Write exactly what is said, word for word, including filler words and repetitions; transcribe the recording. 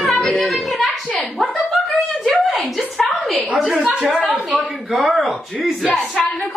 Have a human connection. What the fuck are you doing? Just tell me. just I'm just chatting to fucking tell me. fucking Carl. Jesus. Yeah, chatting to